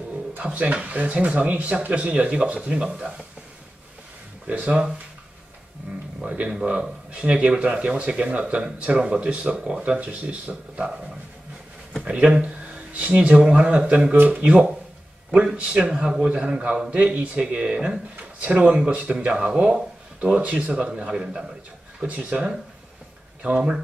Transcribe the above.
합생, 생성이 시작될 수 있는 여지가 없어지는 겁니다. 그래서 뭐 이게 뭐 신의 개입을 떠날 경우 세계는 어떤 새로운 것도 있을 수 없고 어떤 질서 있을 수 없다. 그러니까 이런 신이 제공하는 어떤 그 유혹을 실현하고자 하는 가운데 이 세계에는 새로운 것이 등장하고 또 질서가 등장하게 된단 말이죠. 그 질서는 경험을